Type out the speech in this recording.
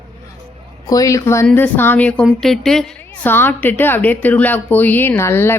கோயிலுக்கு வந்து சாமியை கும்பிட்டுட்டு சாப்பிட்டுட்டு அப்படியே திருவிழாவுக்கு போய் நல்லா.